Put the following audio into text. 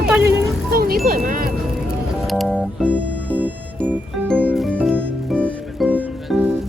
ตรงนี้สวยมาก